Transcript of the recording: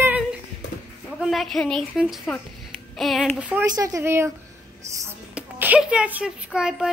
Welcome back to Nathan's Fun. And before we start the video, hit that subscribe button.